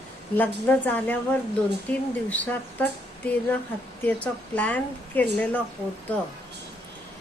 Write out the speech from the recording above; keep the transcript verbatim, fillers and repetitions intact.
लग्न झाल्यावर दोन तीन दिवसातच तिनं हत्येचं प्लॅन केलेलं होतं.